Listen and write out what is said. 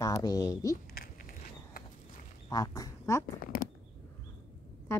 食べり。パクパク。